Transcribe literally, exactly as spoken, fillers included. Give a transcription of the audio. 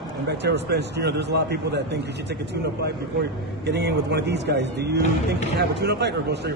And back to Errol Spence Junior, there's a lot of people that think you should take a tune-up fight before getting in with one of these guys. Do you think you should have a tune-up fight or go straight?